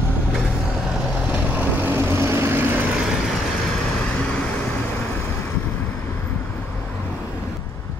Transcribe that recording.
(no speech)